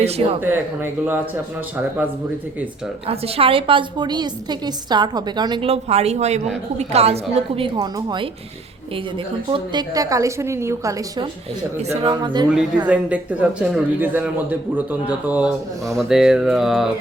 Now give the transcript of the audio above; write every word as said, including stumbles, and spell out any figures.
বেশি হবে। বলতে এখন এগুলো আছে আপনার সাড়ে পাঁচ ভরি থেকে স্টার্ট। আচ্ছা, সাড়ে পাঁচ ভরি থেকে স্টার্ট হবে, কারণ এগুলো ভারী হয় এবং হ্যাঁ, খুবই কাজগুলো খুবই ঘন হয়। এই যে দেখুন, প্রত্যেকটা কালেকশনই নিউ কালেকশন। এছাড়াও এছাড়া আমাদের রুলি ডিজাইন দেখতে চাচ্ছেন, রুলি ডিজাইনের মধ্যে পুরাতন যত আমাদের।